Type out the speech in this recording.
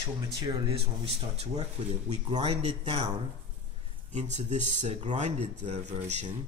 Material is when we start to work with it. We grind it down into this grinded version.